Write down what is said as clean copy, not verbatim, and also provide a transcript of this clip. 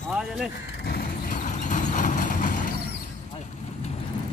आ चले।